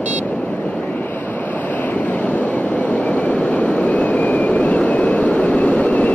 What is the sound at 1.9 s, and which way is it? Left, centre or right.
Train, left.